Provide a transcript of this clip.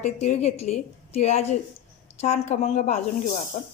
तीळ घेतली, तिळाची छान खमंग भाजून घेऊ आपण.